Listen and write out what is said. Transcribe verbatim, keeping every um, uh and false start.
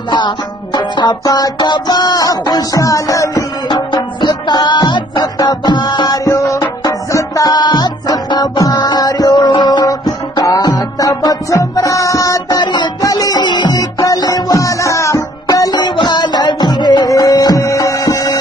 اوس خفه ته به خوشحاله وي، زه تا څه خبر یو، زه تا څه خبر یو. تا ته به څومره درېدلي کلیواله کلیواله وي.